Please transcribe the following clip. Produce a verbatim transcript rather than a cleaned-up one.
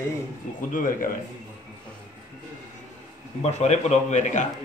خود به ورکوي بشوره په لوب ورکا.